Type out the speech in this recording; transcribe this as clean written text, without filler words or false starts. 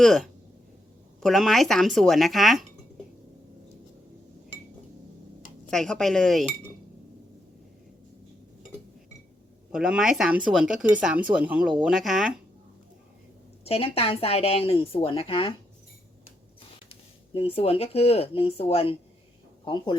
ผลไม้3ส่วนนะคะ ใส่เข้าไปเลย ผลไม้3ส่วนก็คือ3ส่วนของโหลนะคะ ใช้น้ำตาลทรายแดง1ส่วนนะคะ1ส่วนก็คือ1ส่วน ของผล